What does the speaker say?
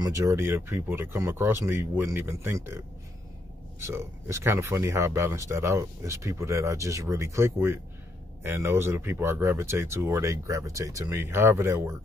Majority of the people that come across me wouldn't even think that. So it's kind of funny how I balance that out. It's people that I just really click with, and those are the people I gravitate to, or they gravitate to me, however that works.